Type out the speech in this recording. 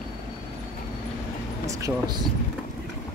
Let's cross.